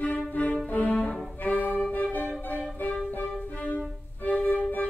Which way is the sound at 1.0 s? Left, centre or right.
Left.